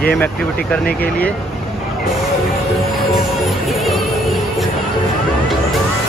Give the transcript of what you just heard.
Game activity करने के लिए।